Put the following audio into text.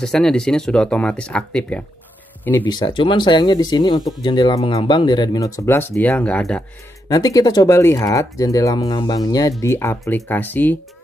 Asistennya di sini sudah otomatis aktif ya. Ini bisa. Cuman sayangnya di sini untuk jendela mengambang di Redmi Note 11 dia nggak ada. Nanti kita coba lihat jendela mengambangnya di aplikasi.